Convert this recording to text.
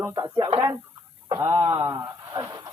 Tak siap kan? Ah.